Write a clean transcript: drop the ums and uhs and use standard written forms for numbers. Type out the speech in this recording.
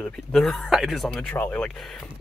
The riders on the trolley. Like,